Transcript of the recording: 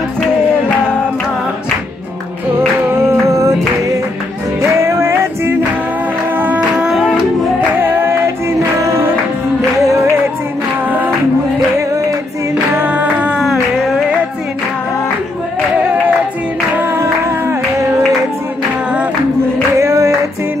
Telama. Ewe tina, ewe tina, ewe tina, ewe tina, ewe tina, ewe tina, ewe tina.